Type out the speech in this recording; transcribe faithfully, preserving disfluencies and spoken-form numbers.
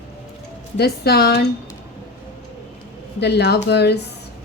The Sun, the Lovers.